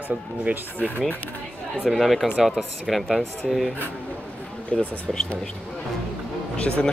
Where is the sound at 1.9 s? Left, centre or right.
Centre.